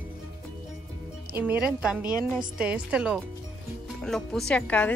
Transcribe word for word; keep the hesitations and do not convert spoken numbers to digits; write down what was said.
Y miren también este, este lo, lo puse acá.